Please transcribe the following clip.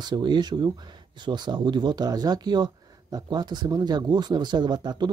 Seu eixo, viu? E sua saúde voltará. Já aqui, ó, na quarta semana de agosto, né? Você vai estar todo